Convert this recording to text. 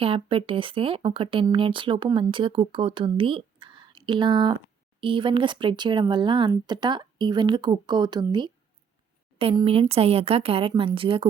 Cap పెట్టేస్తే ఒక 10 minutes లోపు మంచిగా కుక్ అవుతుంది. ఇలా ఈవెన్గా స్ప్రెడ్ చేయడం వల్ల అంతటా ఈవెన్గా కుక్ అవుతుంది. 10 మినిట్స్ అయ్యాక క్యారెట్ మంచిగా కుక్.